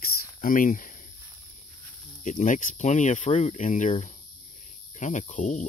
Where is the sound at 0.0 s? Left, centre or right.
Left.